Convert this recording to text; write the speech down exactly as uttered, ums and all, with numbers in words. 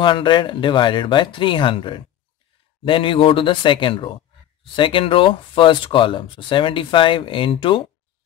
hundred divided by three hundred. Then we go to the second row. Second row, first column. So seventy-five into